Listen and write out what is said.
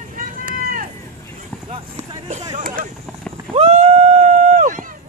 Woo!